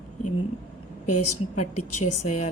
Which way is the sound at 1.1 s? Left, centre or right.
Left.